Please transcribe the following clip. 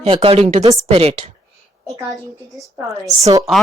According to the Spirit. According to the Spirit. So.